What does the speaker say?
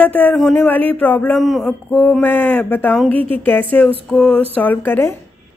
ज़्यादातर होने वाली प्रॉब्लम को मैं बताऊंगी कि कैसे उसको सॉल्व करें।